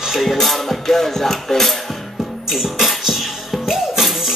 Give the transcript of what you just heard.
Say a lot of my girls out there. They got you.